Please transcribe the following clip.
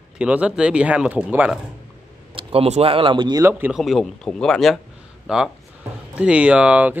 thì nó rất dễ bị han và thủng các bạn ạ. Còn một số hãng làm bình inox thì nó không bị thủng các bạn nhé. Đó. Thế thì cái